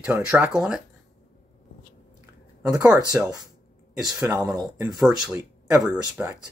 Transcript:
Daytona track on it. Now the car itself is phenomenal in virtually every respect.